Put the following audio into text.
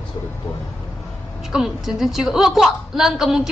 それっぽい。しかも全然違う。うわ、怖っ。なんかもう。